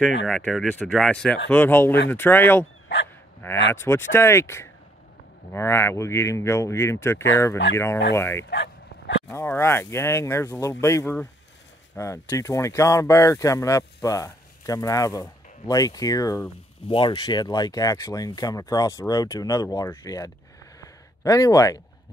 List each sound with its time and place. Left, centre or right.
0.9 s speech: centre; by 16.4 s left
16.9 s speech: left
20.8 s a sound: left